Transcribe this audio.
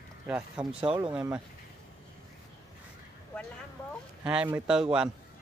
Rồi thông số luôn em ơi. Hoành là 24. 24 hoành.